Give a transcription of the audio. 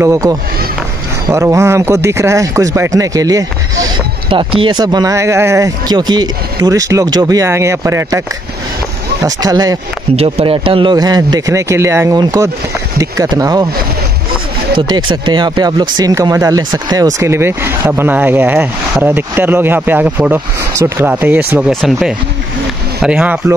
लोगों को। और वहाँ हमको दिख रहा है कुछ बैठने के लिए, ताकि ये सब बनाया गया है क्योंकि टूरिस्ट लोग जो भी आएंगे या पर्यटक स्थल है, जो पर्यटन लोग हैं देखने के लिए आएंगे, उनको दिक्कत ना हो। तो देख सकते हैं यहाँ पे आप लोग सीन का मज़ा ले सकते हैं, उसके लिए भी बनाया गया है। और अधिकतर लोग यहाँ पे आके फ़ोटो शूट कराते हैं इस लोकेशन पे। और यहाँ आप लोग।